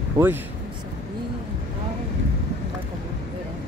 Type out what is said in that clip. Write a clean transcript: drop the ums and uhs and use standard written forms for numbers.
Hoje? Um sambinha e tal. Não vai comer o verão.